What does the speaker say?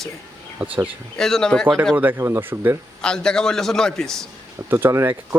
আচ্ছা আচ্ছা, এই জন্য তো কয়টা করে দেখাবেন দর্শকদের? আজ দেখাবো হলো 9 পিস। তো চলেন এক এক।